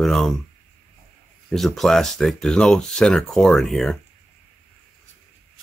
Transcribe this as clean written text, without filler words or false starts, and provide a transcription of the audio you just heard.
But here's the plastic. There's no center core in here.